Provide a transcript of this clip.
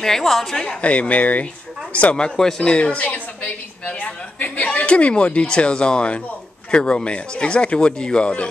Mary Waldron. Hey, Mary. So my question is, give me more details on Pure Romance. Exactly what do you all do?